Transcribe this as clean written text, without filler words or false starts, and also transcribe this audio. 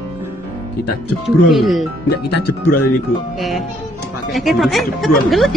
Kita jebrol. Enggak, kita jebrol ini, Bu. Oke. Pakai jurus jebrol. Gelut.